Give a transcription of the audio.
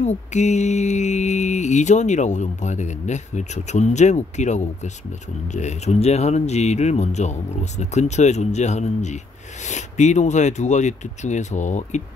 묻기 이전이라고 좀 봐야 되겠네. 그렇죠. 존재 묻기라고 묻겠습니다. 존재. 존재하는지를 먼저 물어봤습니다. 근처에 존재하는지. 비동사의 두 가지 뜻 중에서.